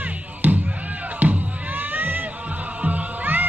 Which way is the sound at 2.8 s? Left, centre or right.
Right.